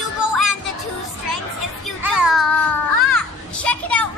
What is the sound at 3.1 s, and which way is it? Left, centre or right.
Children playing, centre.